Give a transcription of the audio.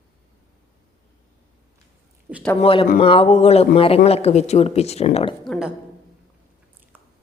ഇഷ്ടംപോലെ മാവുകൾ മരങ്ങളൊക്കെ വെച്ച് പിടിപ്പിച്ചിട്ടുണ്ട് അവിടെ, കണ്ടോ.